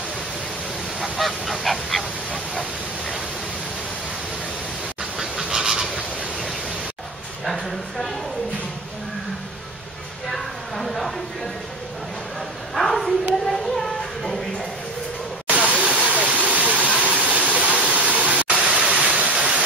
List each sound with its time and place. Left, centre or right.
1.0 s goose: centre
5.2 s fowl: centre
10.3 s a sound: centre
12.7 s a sound: centre
15.4 s waterfall: right
19.3 s waterfall: right